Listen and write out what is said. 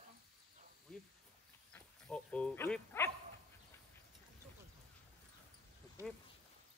Whip. Whip. Whip.